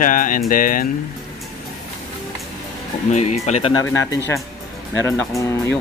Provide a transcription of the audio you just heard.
And then may palitan na rin natin siya. Meron akong yung